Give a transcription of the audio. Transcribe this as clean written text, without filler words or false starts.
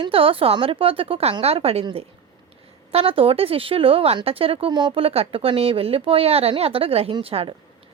దీంతో సోమరిపోతుకు కంగారు పడింది. తన తోటి శిష్యులు వంట చెరుకు మోపులు కట్టుకొని వెళ్ళిపోయారని అతడు గ్రహించాడు.